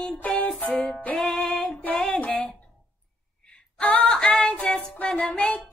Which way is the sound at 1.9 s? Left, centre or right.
Centre.